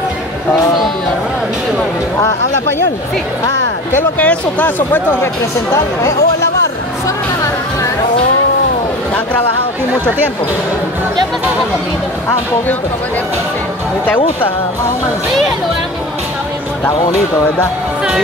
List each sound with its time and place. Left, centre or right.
4.2 s speech: left
5.2 s speech: left